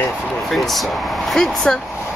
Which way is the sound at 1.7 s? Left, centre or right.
Centre.